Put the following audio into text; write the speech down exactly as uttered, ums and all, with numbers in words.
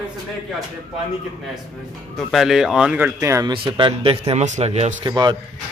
इसे लेके आते हैं, पानी कितना है इसमें। तो पहले ऑन करते हैं हम इसे, पहले देखते हैं मसला क्या है, उसके बाद।